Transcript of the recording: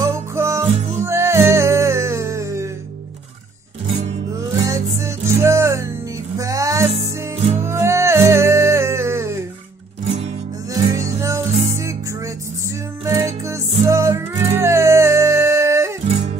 Complex. Let the journey passing away. There is no secret to make us sorry.